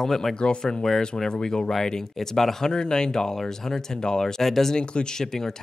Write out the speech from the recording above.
Helmet my girlfriend wears whenever we go riding. It's about $109, $110. That doesn't include shipping or